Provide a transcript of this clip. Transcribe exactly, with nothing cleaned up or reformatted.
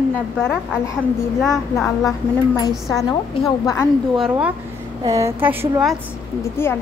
ነበረ። አልሐምዱሊላህ፣ ለአላህ ምንም አይሳነውም። ይኸው በአንድ ወሯ ተሽሏት እንግዲህ።